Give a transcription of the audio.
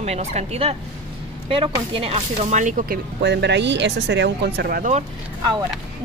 Menos cantidad, pero contiene ácido málico que pueden ver ahí. Ese sería un conservador. Ahora,